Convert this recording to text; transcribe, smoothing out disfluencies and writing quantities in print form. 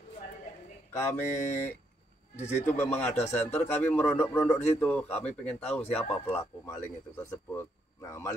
Kami di situ memang ada senter, kami merondok-merondok di situ. Kami pengen tahu siapa pelaku maling itu tersebut. Nah, maling.